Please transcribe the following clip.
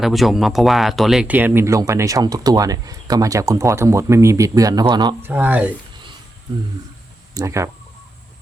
ท่านผู้ชมเนาะเพราะว่าตัวเลขที่แอดมินลงไปในช่องทุกตัวเนี่ยก็มาจากคุณพ่อทั้งหมดไม่มีบิดเบือนนะพ่อเนาะ ใช่ นะครับ